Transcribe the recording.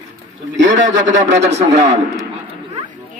ఏడవ జతగా ప్రదర్శనకు రావాలి.